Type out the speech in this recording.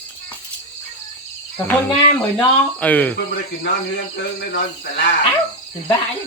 ก็คนงามเหมือนเนาะ เออ เพิ่นบ่ได้ขึ้นนอนเฮือนเทิงได้นอนแต่ล่าง เป็นบ้า